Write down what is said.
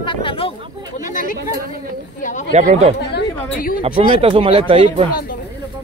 Ya pronto. Ah, pues meta su maleta ahí, pues.